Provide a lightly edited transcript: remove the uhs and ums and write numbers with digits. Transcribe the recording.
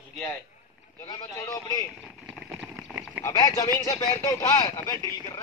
गया है, जगह मत छोड़ो अपनी। अबे जमीन से पैर तो उठा, अबे ड्रिल कर रहा।